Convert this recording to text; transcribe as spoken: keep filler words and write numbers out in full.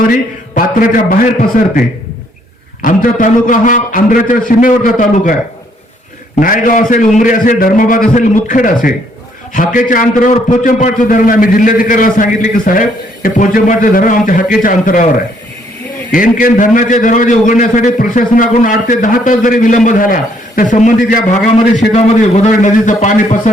गोदावरी पात्राच्या बाहेर पसरते. आमचा तालुका हा आंध्राच्या सीमेवरचा तालुका आहे. नायगाव असेल, उमरी असेल, धर्माबाद असेल, मुदखेड असेल, हाकेच्या अंतरावर पोचमपाडचं धरण आहे. मी जिल्हाधिकाऱ्याला सांगितले की साहेब, हे पोचमपाडचं धरण आमच्या हाकेच्या अंतरावर आहे. एनकेन धरणाचे दरवाजे उघडण्यासाठी प्रशासनाकडून आठ ते दहा तास जरी विलंब झाला तर संबंधित या भागामध्ये, शेतामध्ये गोदावरी नदीचं पाणी पसर.